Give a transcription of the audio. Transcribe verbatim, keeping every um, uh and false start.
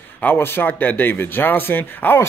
I was shocked at David Johnson. I was